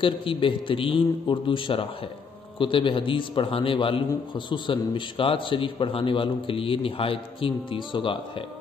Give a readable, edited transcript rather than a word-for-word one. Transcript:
की बेहतरीन उर्दू शरह है। कुतुब हदीस पढ़ाने वालों, ख़ुसूसन मिशकात शरीफ पढ़ाने वालों के लिए निहायत कीमती सौगात है।